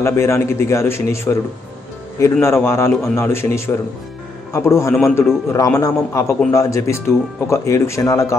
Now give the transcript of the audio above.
బేరానికి దిగారు శనీశ్వరుడు. 7.5 వారాలు అన్నాడు శనీశ్వరుడు. అప్పుడు హనుమంతుడు రామనామం ఆపకుండా జపిస్తూ ఒక 7 క్షణాల.